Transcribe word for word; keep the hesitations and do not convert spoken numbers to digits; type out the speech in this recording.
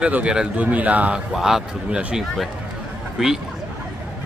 Credo che era il duemilaquattro duemilacinque, qui.